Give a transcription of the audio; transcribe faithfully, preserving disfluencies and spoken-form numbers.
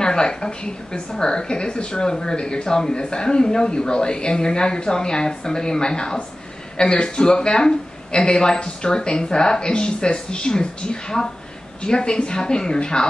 Are like, okay, you're bizarre. Okay, this is really weird that you're telling me this. I don't even know you really. And you're now you're telling me I have somebody in my house, and there's two of them, and they like to stir things up. And she says, she goes, do you have, do you have things happening in your house?